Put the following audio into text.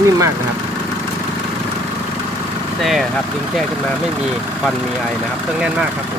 นิ่มมากนะครับ แจ้ครับดึงแจ้ขึ้นมาไม่มีควันมีไอนะครับเครื่องแน่นมากครับผม